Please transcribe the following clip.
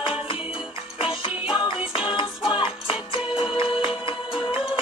You, 'cause she always knows what to do.